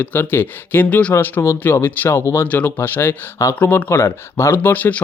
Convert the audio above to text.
আম্বেদকরকে কেন্দ্রীয় স্বরাষ্ট্রমন্ত্রী অমিত শাহ অপমানজনক ভাষায় আক্রমণ করার ভারতবর্ষের।